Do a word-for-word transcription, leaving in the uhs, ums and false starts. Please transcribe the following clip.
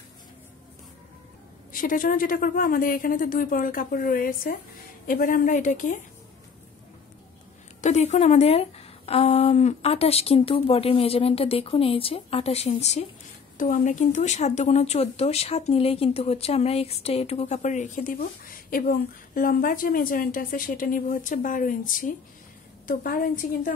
সেটার জন্য যেটা করব, আমাদের এখানে তো দুই পরল কাপড় রয়েছে, এবারে আমরা এটাকে তো দেখুন আমাদের আটাশ কিন্তু বডির মেজারমেন্টটা দেখুন এই যে আটাশ ইঞ্চি। তো আমরা কিন্তু সাত দুগুণ চোদ্দো, সাত নিলেই কিন্তু হচ্ছে আমরা এক্সট্রা এটুকু কাপড় রেখে দিব এবং লম্বার যে মেজারমেন্টটা আছে সেটা নিব হচ্ছে বারো ইঞ্চি। তো বারো ইঞ্চি কিন্তু।